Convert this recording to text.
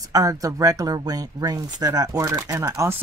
Are the regular rings that I ordered, and I also